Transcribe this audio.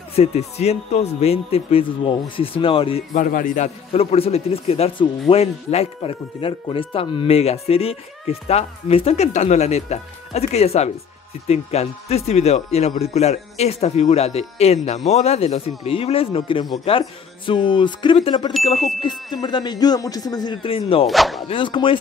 720 pesos, wow, sí es una barbaridad. Solo por eso le tienes que dar su buen like para continuar con esta mega serie que me está encantando, la neta. Así que ya sabes, si te encantó este video y en lo particular esta figura de Edna Moda de Los Increíbles, no quiero enfocar, suscríbete en la parte de abajo, que esto en verdad me ayuda muchísimo a seguir trayendo videos como este.